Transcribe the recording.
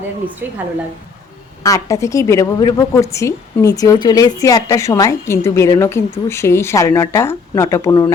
নিশ্চয়ই ভালো লাগবে। 8টা থেকেই বেরোবো বেরোবো করছি, নিচেও চলে এসেছি 8টার সময়, কিন্তু বেরোনো কিন্তু সেই 9:30, 9:15।